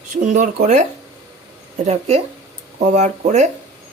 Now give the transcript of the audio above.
সুন্দর করে এটাকে কভার করে।